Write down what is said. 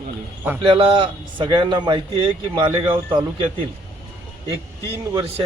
आपल्याला सगळ्यांना माहिती आहे की मालेगाव तालुक्यातील एक 3 वर्ष.